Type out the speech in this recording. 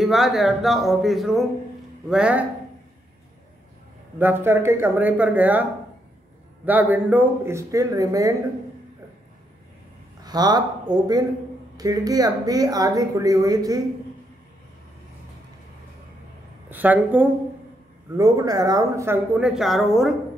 He was at the office room. वह दफ्तर के कमरे पर गया। The window still remained half open. खिड़की अब भी आधी खुली हुई थी। Shanku looked around. शंकु ने चारों ओर।